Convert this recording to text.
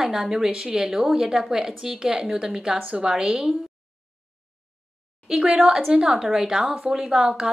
နိုင်တာမျိုးတွေရှိတယ်လို့ ရဲတပ်ဖွဲ့အကြီးအကဲအမျိုးသမီးကဆိုပါတယ်။ အီကွေဒေါအကျဉ်းထောင်ဒါရိုက်တာ ဖိုလီဗာဂါ